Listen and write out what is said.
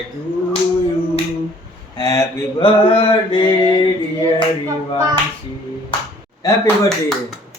To you. Happy birthday, dear Ivanshi. Happy birthday.